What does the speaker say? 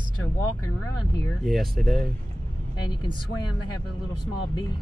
To walk and run here. Yes, they do. And you can swim. They have a little small beach.